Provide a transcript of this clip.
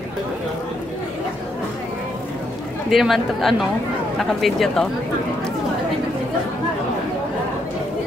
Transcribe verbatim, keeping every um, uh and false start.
Hindi naman to, ano, naka-video to.